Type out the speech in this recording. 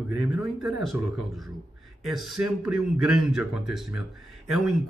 Grêmio, não interessa o local do jogo. É sempre um grande acontecimento. É um